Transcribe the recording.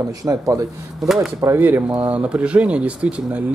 Начинает падать. Ну, давайте проверим напряжение, действительно.